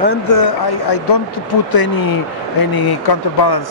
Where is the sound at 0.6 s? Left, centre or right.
Left.